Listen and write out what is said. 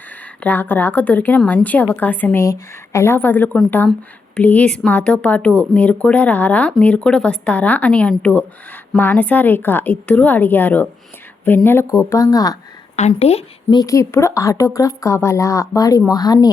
రాక రాక దొరికిన మంచి అవకాశమే, ఎలా వదులుకుంటాం? ప్లీజ్ మాతో పాటు మీరు కూడా రారా, మీరు కూడా వస్తారా అని అంటూ మానస రేఖ ఇద్దరూ అడిగారు. వెన్నెల కోపంగా, అంటే మీకు ఇప్పుడు ఆటోగ్రాఫ్ కావాలా? వాడి మొహాన్ని.